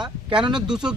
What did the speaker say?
কেননা 200।